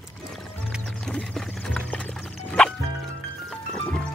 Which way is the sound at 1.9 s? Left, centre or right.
Centre.